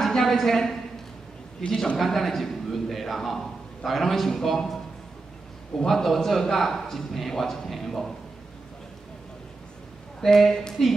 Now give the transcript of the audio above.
真正欲迁，其实上简单的一个问题啦吼，大家拢咧想讲，有法度做甲一坪活一坪无？地。